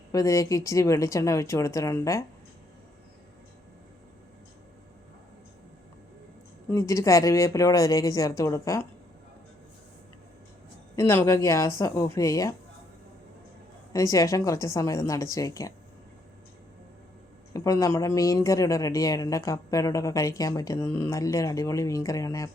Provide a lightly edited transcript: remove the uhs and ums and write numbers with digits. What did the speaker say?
അപ്പോൾ ഇതിലേക്ക് ഇച്ചിരി വെളിച്ചെണ്ണ ഒഴിച്ച് കൊടുത്തിട്ടുണ്ട്. ഇനി ഇച്ചിരി കറിവേപ്പിലൂടെ അതിലേക്ക് ചേർത്ത് കൊടുക്കാം. ഇനി നമുക്ക് ഗ്യാസ് ഓഫ് ചെയ്യാം. അതിന് ശേഷം കുറച്ച് സമയം ഇതൊന്ന് അടച്ച് വയ്ക്കാം. ഇപ്പോൾ നമ്മുടെ മീൻ കറി ഇവിടെ റെഡി ആയിട്ടുണ്ട്. കപ്പയുടെ കൂടെ ഒക്കെ കഴിക്കാൻ പറ്റുന്ന നല്ലൊരു അടിപൊളി മീൻ കറിയാണ്.